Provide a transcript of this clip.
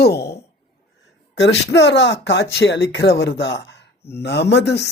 கிருஷ்ணரா காட்சி அளிக்கிறவர் தான் நமது.